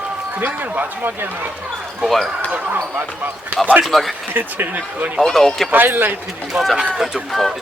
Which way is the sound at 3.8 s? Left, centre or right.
Centre.